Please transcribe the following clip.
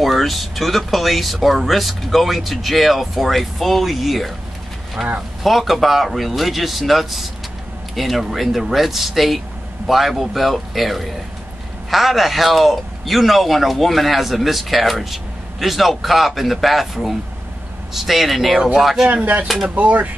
Hours to the police or risk going to jail for a full year. Wow. Talk about religious nuts in the red state Bible Belt area. How the hell, you know, when a woman has a miscarriage, there's no cop in the bathroom standing there watching. To them, that's an abortion.